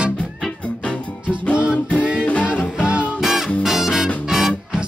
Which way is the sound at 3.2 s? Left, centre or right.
Centre.